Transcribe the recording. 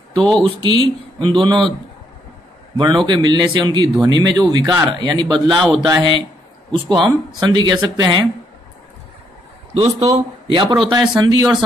तो उसकी उन दोनों वर्णों के मिलने से उनकी ध्वनि में जो विकार यानी बदलाव होता है उसको हम संधि कह सकते हैं। दोस्तों यहाँ पर होता है संधि और।